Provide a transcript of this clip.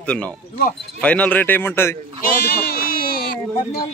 Final rate ఏముంటది?